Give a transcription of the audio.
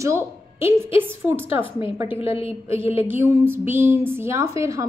जो इस food stuff में पर्टिकुलरली ये लेग्यूम्स, बीन्स या फिर हम